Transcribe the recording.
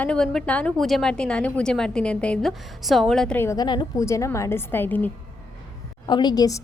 ನಾನು ಬಂದ್ಬಿಟ್ಟು ನಾನು ಪೂಜೆ ಮಾಡ್ತೀನಿ, ನಾನು ಪೂಜೆ ಮಾಡ್ತೀನಿ ಅಂತ ಇದ್ಲು. ಸೊ ಅವಳ ಹತ್ರ ಇವಾಗ ನಾನು ಪೂಜೆನ ಮಾಡಿಸ್ತಾ ಇದ್ದೀನಿ. ಅವಳಿಗೆ ಎಷ್ಟು.